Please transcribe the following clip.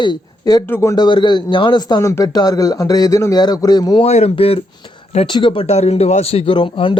ஏற்றுக்கொண்டவர்கள் ஞானஸ்தானம் பெற்றார்கள். அன்றைய தினம் ஏறக்குறைய 3000 பேர் ரட்சிக்கப்பட்டார்கள் என்று வாசிக்கிறோம்.